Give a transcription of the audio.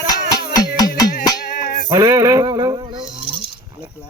Hello hello.